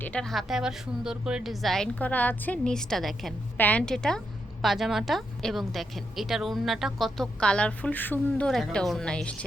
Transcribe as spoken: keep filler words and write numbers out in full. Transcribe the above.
এটার হাতে আবার সুন্দর করে ডিজাইন করা আছে। নিচটা দেখেন, প্যান্ট এটা, পাজামাটা, এবং দেখেন এটার ওড়নাটা কত কালারফুল, সুন্দর একটা ওড়না এসছে।